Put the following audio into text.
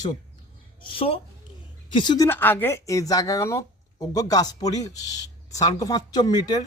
So কিছুদিন আগে এই জাগাগানত উগ্গো গাছ পড়ি 400-500 মিটার।